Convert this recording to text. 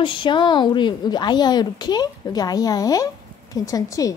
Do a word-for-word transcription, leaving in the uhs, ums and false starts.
쇼. 우리 여기 아이아이 이렇게? 여기 아이아이? 괜찮지?